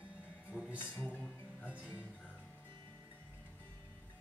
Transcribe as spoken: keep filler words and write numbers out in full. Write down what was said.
Får bli svårt att hinna.